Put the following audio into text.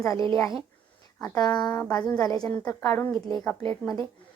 झालेली आहे. आता भाजून झाल्याच्यानंतर काढून घेतले एका प्लेटमध्ये.